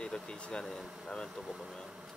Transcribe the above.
이렇게 이 시간에 라면 또 먹으면.